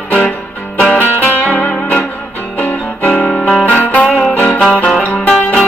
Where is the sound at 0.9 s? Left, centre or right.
Left.